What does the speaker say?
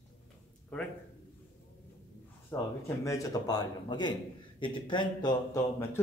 Correct? So we can measure the volume. Again, it depends the material.